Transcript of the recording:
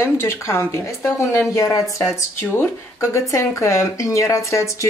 Ջրքամբին։ Այստեղ ունեմ եռացրած ջուր, կգցենք եռացրած։